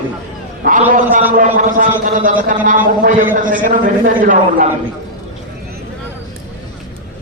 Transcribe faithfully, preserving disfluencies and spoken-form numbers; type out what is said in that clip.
నాలుగవ స్థానంలో కొనసాగుతున్న జత కన్నా ముప్పై ఒక్క సెకండ్ వెనుకంజలో ఉన్నది.